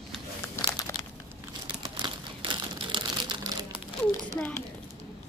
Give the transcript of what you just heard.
Ooh, snack.